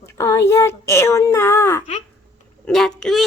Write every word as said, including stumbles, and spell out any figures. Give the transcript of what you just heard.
어, 야, 깨어나. 야, 뚜이.